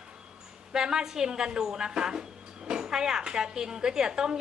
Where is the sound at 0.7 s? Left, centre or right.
Centre.